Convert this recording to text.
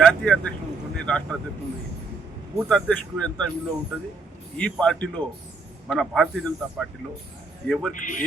జాతీయ అధ్యక్షులు అనుకోండి, రాష్ట్ర అధ్యక్షులు, బూత్ అధ్యక్షుడు ఎంత విలువ ఉంటుంది. ఈ పార్టీలో, మన భారతీయ జనతా పార్టీలో ఎవరికి.